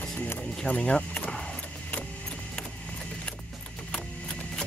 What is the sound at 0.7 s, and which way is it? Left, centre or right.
Speech, left.